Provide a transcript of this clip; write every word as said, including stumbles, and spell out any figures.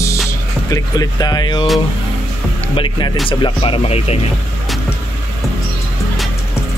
Click ulit tayo. Balik natin sa black para makita niyo.